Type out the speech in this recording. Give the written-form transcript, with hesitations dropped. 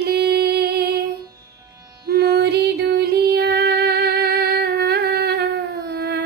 मोरी डोलिया।